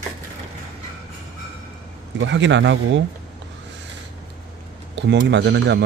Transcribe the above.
이거 확인 안 하고 구멍이 맞았는지 안